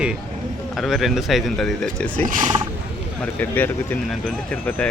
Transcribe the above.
62 size ఉంటుంది ఇది వచ్చేసి. మరి పెబ్బేరుకు చెందినటువంటి తిరుపతి.